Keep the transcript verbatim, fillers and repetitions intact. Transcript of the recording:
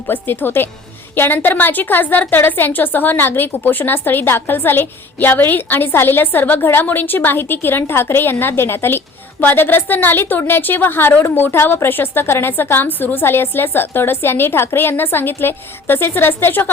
उपस्थित होते. यानंतर माजी खासदार तडस यांच्यासह नागरिक उपोषणास्थळी दाखल झाले. यावेळी आणि झालेल्या सर्व घडामोडींची माहिती किरण ठाकरे यांना देण्यात आली. वादग्रस्त नाली तोडण्याचे व हा रोड मोठा व प्रशस्त करण्याचं काम सुरू झाले असल्याचं तडस यांनी ठाकरे यांना सांगितले. तसेच रस्त्याच्या.